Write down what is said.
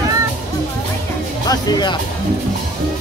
Mashiga.